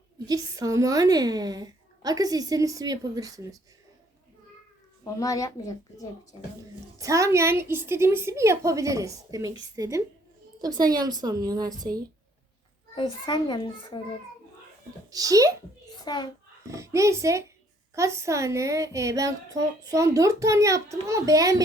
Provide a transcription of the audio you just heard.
İdil, sana ne? Arkadaşlar, istediğiniz gibi yapabilirsiniz. Onlar yapmayacak, biz yapacağız. Tamam, yani istediğimiz gibi yapabiliriz demek istedim. Tabii sen yanlış anlıyorsun her şeyi. Hayır, sen yanlış söyledin. Ki? Sen. Neyse, kaç tane ben son 4 tane yaptım ama beğenmedim.